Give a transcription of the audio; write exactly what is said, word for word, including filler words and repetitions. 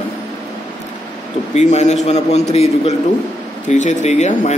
तो p minus one upon three is equal to three से three गया।